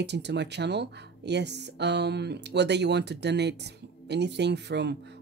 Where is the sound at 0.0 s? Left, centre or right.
Right.